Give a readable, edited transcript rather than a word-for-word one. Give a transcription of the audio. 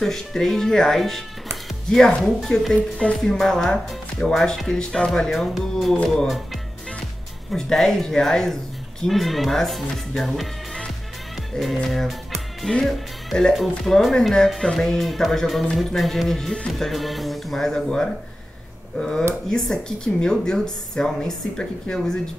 Seus R$ 3. Gearhulk eu tenho que confirmar lá. Eu acho que ele está valendo uns R$ 10, 15 no máximo esse Gearhulk. E o Plumber, né, também estava jogando muito na Energia, não está jogando muito mais agora. Isso aqui que, meu Deus do céu, nem sei para que que é Wizard.